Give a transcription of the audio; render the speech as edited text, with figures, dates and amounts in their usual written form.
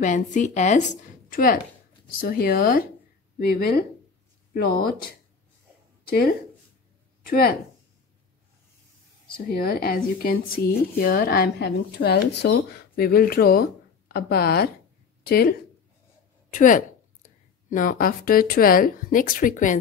Frequency as 12. So here we will plot till 12. So here, as you can see, here I am having 12. So we will draw a bar till 12. Now after 12, next frequency.